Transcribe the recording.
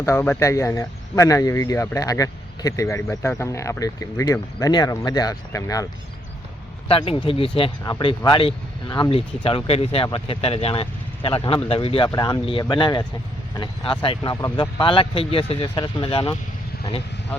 તો હવે બતાવીએ અને બનાવીએ વિડીયો. આપણે આગળ ખેતીવાડી બતાવ તમને. આપણે વિડીયો બન્યા રહો, મજા આવશે તમને. હાલ સ્ટાર્ટિંગ થઈ ગયું છે આપણી વાડી અને આંબલીથી ચાલુ કર્યું છે. આપણા ખેતરે જાણે પહેલાં ઘણા બધા વિડીયો આપણે આંબલીએ બનાવ્યા છે. અને આ સાઈડનો આપણો બધો પાલક થઈ ગયો છે, જે સરસ મજાનો. અને.